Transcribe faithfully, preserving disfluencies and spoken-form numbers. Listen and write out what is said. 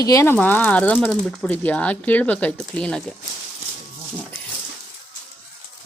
ಈಗೇನಮ್ಮ ಅರ್ಧಂಬರ್ಧ ಬಿಟ್ಬಿಟ್ಟಿದ್ಯಾ? ಕೀಳ್ಬೇಕಾಯ್ತು ಕ್ಲೀನಾಗಿ. ನೋಡಿ.